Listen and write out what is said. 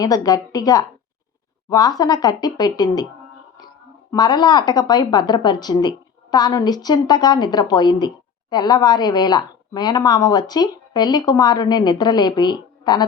మీద గట్టిగా వాసన కట్టి పెట్టింది. మరలా అటకపై భద్రపరిచింది. తాను నిశ్చింతగా నిద్రపోయింది. తెల్లవారే వేళ మేనమామ వచ్చి పెళ్లి కుమారుణ్ణి నిద్రలేపి తన